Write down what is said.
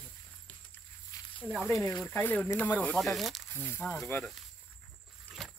இல்லை, அப்படியே ஒரு கையில் ஒரு நின்ன மாதிரி ஒரு ஃபோட்டோ. இங்க பாரு.